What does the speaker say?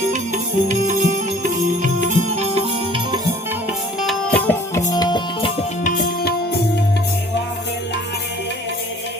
એવા પેલા રે.